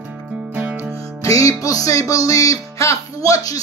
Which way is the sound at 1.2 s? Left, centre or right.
Left.